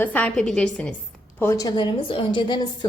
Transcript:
Serpebilirsiniz. Poğaçalarımız önceden ısıtılmış.